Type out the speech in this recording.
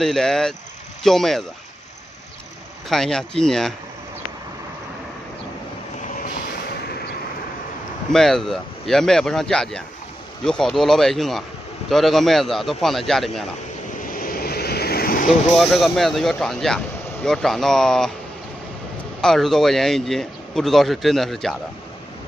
里来浇麦子，看一下今年麦子也卖不上价钱，有好多老百姓啊，将这个麦子都放在家里面了，都说这个麦子要涨价，要涨到20多块钱一斤，不知道是真的是假的。